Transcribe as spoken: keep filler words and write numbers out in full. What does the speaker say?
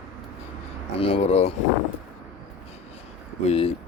আমি আবারও ওই।